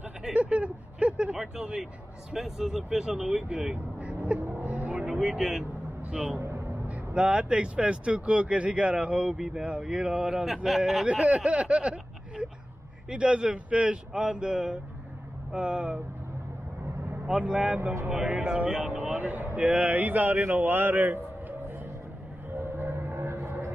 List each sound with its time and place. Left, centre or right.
0.2 s vehicle: centre
2.3 s speech: centre
3.7 s vehicle: right
5.1 s speech: centre
6.0 s speech: right
6.4 s music: right
6.9 s speech: centre
11.1 s speech: centre
17.4 s speech: centre
19.1 s a man's voice: right
22.5 s music: right